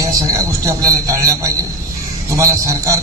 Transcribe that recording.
या सगळ्या गोष्टी आपल्याला टाळल्या पाहिजे. तुम्हाला सरकार.